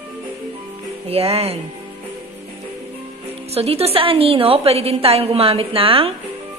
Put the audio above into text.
Ayan. So, dito sa anino, pwede din tayong gumamit ng